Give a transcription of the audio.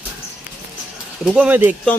रुको मैं देखता हूँ।